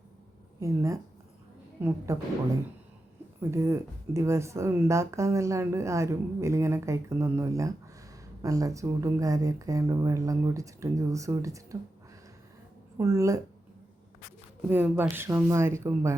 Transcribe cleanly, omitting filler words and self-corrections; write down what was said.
പിന്നെ മുട്ടപ്പോളയും. ഒരു ദിവസം ഉണ്ടാക്കാന്നല്ലാണ്ട് ആരും വലിങ്ങനെ കഴിക്കുന്നൊന്നുമില്ല. നല്ല ചൂടും കാര്യമൊക്കെ ആയതുകൊണ്ട് വെള്ളം കുടിച്ചിട്ടും ജ്യൂസ് കുടിച്ചിട്ടും ഫുള്ള് ഭക്ഷണമൊന്നും ആർക്കും.